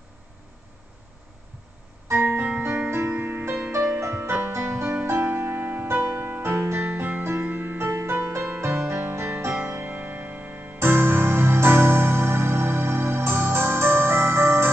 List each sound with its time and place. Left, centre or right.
2.0 s music: right